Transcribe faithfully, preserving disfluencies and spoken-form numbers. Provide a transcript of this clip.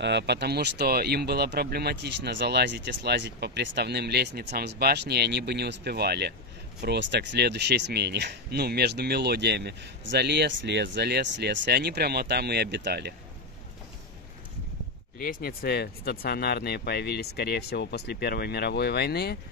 Потому что им было проблематично залазить и слазить по приставным лестницам с башни, и они бы не успевали просто к следующей смене. Ну, между мелодиями. Залез, слез, залез, слез. И они прямо там и обитали. Лестницы стационарные появились, скорее всего, после Первой мировой войны.